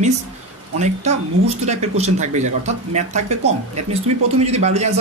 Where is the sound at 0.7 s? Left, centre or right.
Centre.